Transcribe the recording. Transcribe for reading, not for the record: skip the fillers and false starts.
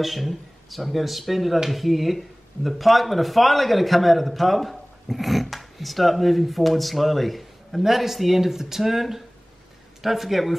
So I'm going to spend it over here, and the pikemen are finally going to come out of the pub and start moving forward slowly. And that is the end of the turn. Don't forget, we're